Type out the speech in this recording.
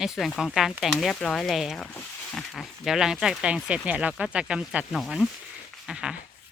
ในส่วนของการแต่งเรียบร้อยแล้วนะคะ เดี๋ยวหลังจากแต่งเสร็จเนี่ยเราก็จะกำจัดหนอน นะคะ